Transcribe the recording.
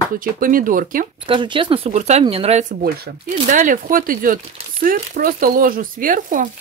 случае помидорки. Скажу честно, с огурцами мне нравится больше. И далее в ход идет сыр. Просто ложу сверху.